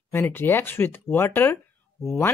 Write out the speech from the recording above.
When it reacts with water, 1